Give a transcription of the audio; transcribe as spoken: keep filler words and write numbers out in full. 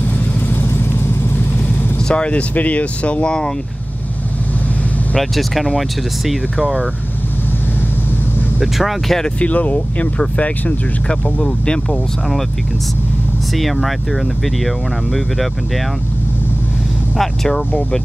Sorry this video is so long, but I just kinda want you to see the car. The trunk had a few little imperfections. There's a couple little dimples. I don't know if you can see them right there in the video when I move it up and down. Not terrible, but